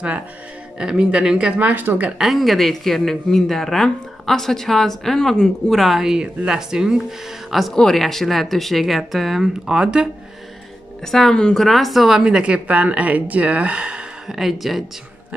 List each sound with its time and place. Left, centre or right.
0.7 s speech: centre
2.1 s speech: centre
5.8 s speech: centre
7.7 s speech: centre
9.8 s speech: centre
11.1 s speech: centre
12.2 s speech: centre
14.3 s speech: centre